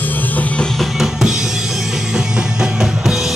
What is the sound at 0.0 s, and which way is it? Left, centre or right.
Music, left.